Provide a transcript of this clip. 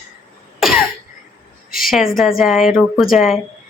সেজদা যায়, রুকু যায়।